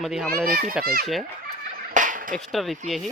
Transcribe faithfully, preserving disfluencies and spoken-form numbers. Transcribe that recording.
मध्ये आम्हाला रेती टाकायची आहे, एक्स्ट्रा रेती आहे ही.